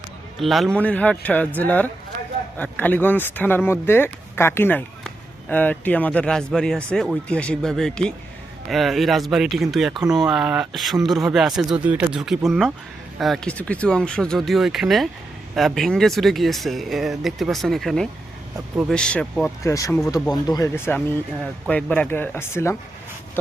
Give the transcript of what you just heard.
লালমনিরহাট জেলার কালীগঞ্জ থানার মধ্যে কাকিনায় একটি আমাদের রাজবাড়ি আছে। ঐতিহাসিকভাবে এই রাজবাড়িটি কিন্তু এখনও সুন্দরভাবে আছে, যদিও এটা ঝুঁকিপূর্ণ। কিছু কিছু অংশ যদিও এখানে ভেঙে চুরে গিয়েছে। দেখতে পাচ্ছেন এখানে প্রবেশ পথ সম্ভবত বন্ধ হয়ে গেছে। আমি কয়েকবার আগে আসছিলাম।